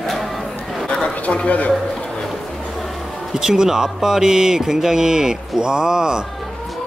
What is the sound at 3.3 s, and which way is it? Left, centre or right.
Speech, centre.